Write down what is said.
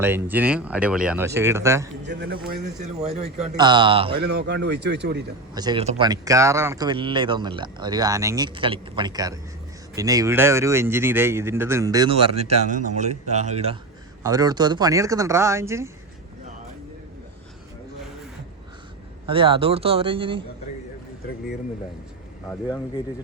എഞ്ചിന് അടിപൊളിയാണ്. പക്ഷേ ഇവിടുത്തെ എഞ്ചിൻ തന്നെ പോയെന്ന് വെച്ചാൽ ഓയിൽ ഒഴിക്കാണ്ട്, ഓയിൽ നോക്കാണ്ട് ഒഴിച്ച് ഒഴിച്ച് ഓടിയിട്ടാ. പക്ഷേ ഇവിടുത്തെ പണിക്കാരെ കണക്ക് വലിയ ഇതൊന്നുമില്ല, ഒരു അനങ്ങി കളി പണിക്കാർ. പിന്നെ ഇവിടെ ഒരു എഞ്ചിൻ ഇതേ ഇതിന്റെത് ഉണ്ട് എന്ന് പറഞ്ഞിട്ടാണ് നമ്മൾ ഇവിടെ അവരോടുത്തു അത് പണിയെടുക്കുന്നുണ്ടാ ആ എഞ്ചിന്. അതെ, അത് കൊടുത്തു അവരെ എഞ്ചിന്. ഇത്ര ക്ലിയർ ഒന്നുമില്ല. അത് അങ്ങ് കയറ്റി.